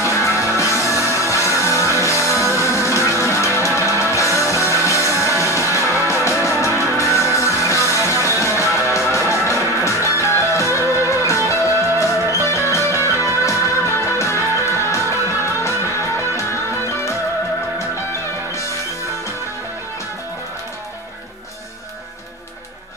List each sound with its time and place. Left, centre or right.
0.1 s music: left